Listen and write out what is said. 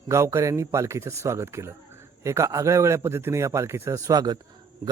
गावकऱ्यांनी पालखीचं स्वागत केलं. एका आगळ्या वेगळ्या पद्धतीने या पालखीचं स्वागत.